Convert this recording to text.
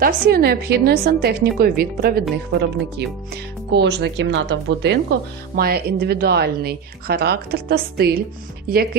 Та всією необхідною сантехнікою від провідних виробників. Кожна кімната в будинку має індивідуальний характер та стиль, який